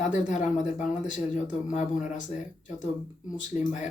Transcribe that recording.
তাদের দ্বারা আমাদের বাংলাদেশের যত মা বোনেরা আছে, যত মুসলিম ভাইয়েরা।